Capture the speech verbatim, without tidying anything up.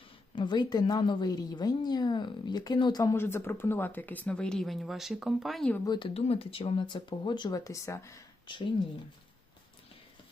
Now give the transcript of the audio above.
Вийти на новий рівень, який, ну, от вам можуть запропонувати якийсь новий рівень у вашій компанії, ви будете думати, чи вам на це погоджуватися, чи ні.